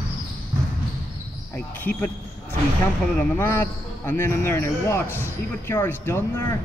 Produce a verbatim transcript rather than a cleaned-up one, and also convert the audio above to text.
I keep it so you can't put it on the mat, and then I'm there. Now watch, see what Carl's done there?